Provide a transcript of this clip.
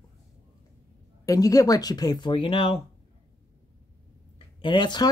And you get what you pay for, you know? And it's hard.